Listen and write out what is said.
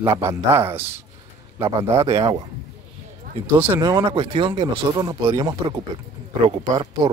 Las bandadas de agua. Entonces no es una cuestión que nosotros nos podríamos preocupar por.